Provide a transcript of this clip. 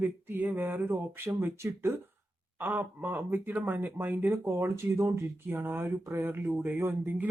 വ്യക്തിയെ വേറൊരു ഓപ്ഷൻ വെച്ചിട്ട് ആ വ്യക്തിയുടെ മൈൻഡിനെ കോൾ ചെയ്തുകൊണ്ടിരിക്കുകയാണ്. ആ ഒരു പ്രെയറിലൂടെയോ എന്തെങ്കിലും.